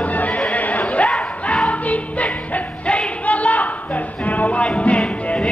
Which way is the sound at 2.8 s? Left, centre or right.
Left.